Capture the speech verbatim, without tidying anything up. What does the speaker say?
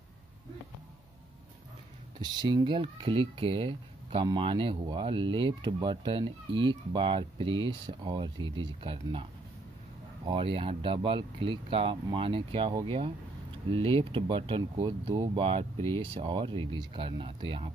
तो single click के का माने हुआ लेफ्ट बटन एक बार प्रेस और रिलीज करना, और यहाँ डबल क्लिक का माने क्या हो गया, लेफ्ट बटन को दो बार प्रेस और रिलीज करना। तो यहाँ।